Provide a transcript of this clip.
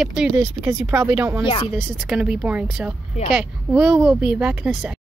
Skip through this because you probably don't want to see this. It's going to be boring, so. Yeah. Okay, we'll be back in a sec.